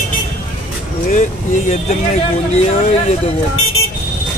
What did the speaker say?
ये एकदम नहीं खोली है, ये देखो।